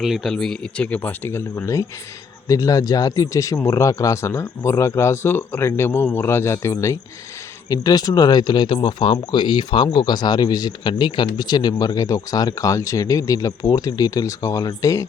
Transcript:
లీటర్లు ఇచ్చే కెపాసిటీ కలిగి ఉన్నాయి. దీంట్లో జాతి వచ్చేసి ముర్రా క్రాస్ అన్న. ముర్రా క్రాసు రెండేమో ముర్రా జాతి ఉన్నాయి. ఇంట్రెస్ట్ ఉన్న రైతులైతే మా ఫామ్కు, ఈ ఫామ్కు ఒకసారి విజిట్ కండి. కనిపించే నెంబర్కి అయితే ఒకసారి కాల్ చేయండి. దీంట్లో పూర్తి డీటెయిల్స్ కావాలంటే.